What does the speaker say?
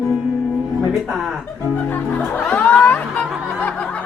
ทำไมไม่ตา